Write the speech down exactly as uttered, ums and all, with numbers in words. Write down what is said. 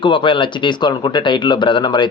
ఒకవేళ నచ్చి తీసుకోవాలనుకుంటే టైటిల్లో బ్రదర్ నెంబర్ అయితే.